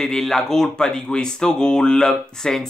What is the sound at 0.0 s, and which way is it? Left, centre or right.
Speech, centre.